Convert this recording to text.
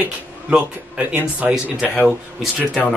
Quick look, insight into how we strip down.